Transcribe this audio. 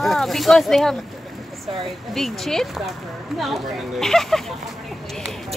Because they have Sorry. Big chin? No.